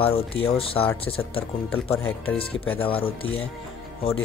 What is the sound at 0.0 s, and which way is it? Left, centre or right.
Speech, left.